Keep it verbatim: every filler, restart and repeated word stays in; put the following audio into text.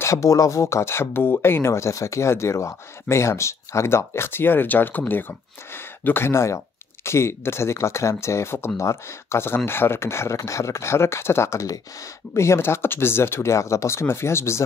تحبوا l'avocat، تحبوا اي نوع تاع فاكهة ديروها، ما يهمش، هكذا اختيار يرجع لكم ليكم. دوك هنايا كي درت هذيك la crème تاعي فوق النار، قعدت غير نحرك نحرك نحرك نحرك حتى تعقد لي. هي ما تعقدش بزاف تولي عاقده parce que ما فيهاش بزاف.